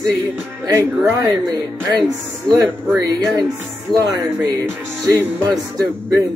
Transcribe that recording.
And grimy and slippery and slimy. She must have been.